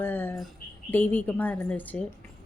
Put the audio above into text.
தெய்வீகமாக இருந்துச்சு.